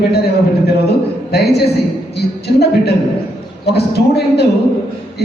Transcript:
పెట్టారు, ఎవరు పెట్టారు తెలియదు. దయచేసి ఈ చిన్న బిడ్డలు, ఒక స్టూడెంట్.